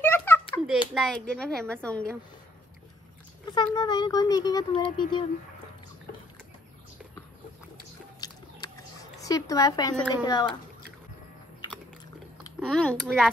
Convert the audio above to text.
देखना, एक दिन मैं फेमस होंगी। पसंद है, कौन देखेगा तुम्हारा वीडियो? सिर्फ तुम्हारे फ्रेंड्स देखेगा वो।